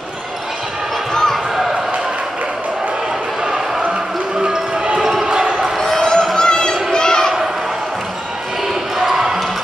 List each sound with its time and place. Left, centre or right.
1.1 s basketball bounce: centre
4.4 s basketball bounce: centre
5.8 s a sound: centre
8.9 s basketball bounce: centre